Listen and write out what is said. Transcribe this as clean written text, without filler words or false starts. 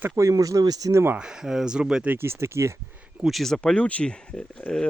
Такої можливості нема зробити якісь такі кучі запалючі.